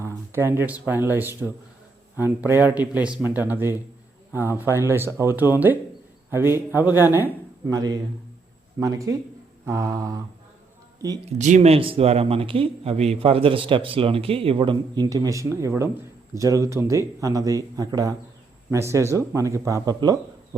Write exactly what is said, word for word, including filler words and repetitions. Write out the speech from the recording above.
Candidates finalized and priority placement అన్నది finalise అవుతూ ఉంది. అవి అవగానే మరి మనకి ఆ, ఈ జీమెయిల్స్ ద్వారా మనకి అవి ఫర్దర్ స్టెప్స్లోనికి ఇవ్వడం, ఇంటిమేషన్ ఇవ్వడం జరుగుతుంది అన్నది అక్కడ మెసేజ్ మనకి పాపప్లో.